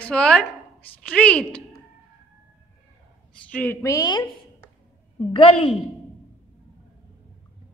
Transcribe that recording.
Next word, street. Street means gali.